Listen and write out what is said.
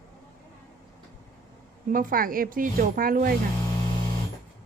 มาฝาก FC โจพารวยค่ะ